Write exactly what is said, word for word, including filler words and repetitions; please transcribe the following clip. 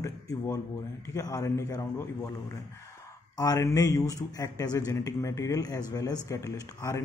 Evolve हो रहे हैं, ठीक है, R N A के अराउंड वो इवॉल्व हो रहे हैं। R N A use to act as a genetic material as well as catalyst. R N.